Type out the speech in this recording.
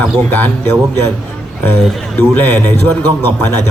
ามโครงการเดี๋ยวผมจะ ดูแลในส่วนของงบภายใน